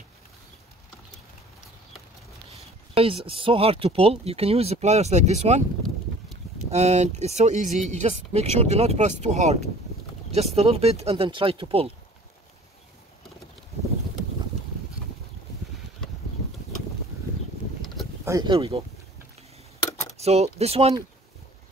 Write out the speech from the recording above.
It's so hard to pull. You can use the pliers like this one, and it's so easy. You just make sure do not press too hard, just a little bit, and then try to pull. Here we go. So this one